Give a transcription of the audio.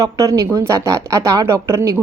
Doctor निघून जातात. आता डॉक्टर निघून.